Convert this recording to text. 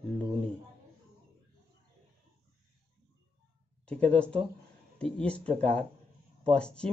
लूनी। ठीक है दोस्तों, तो इस प्रकार पश्चिम।